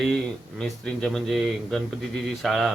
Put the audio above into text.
मिस्त्रींच्या म्हणजे गणपतीची जी शाळा.